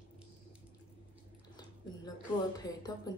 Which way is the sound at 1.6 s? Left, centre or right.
Centre.